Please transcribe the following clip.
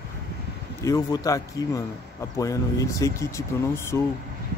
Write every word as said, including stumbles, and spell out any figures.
Eu vou estar aqui, mano, apoiando ele. Sei que, tipo, eu não sou.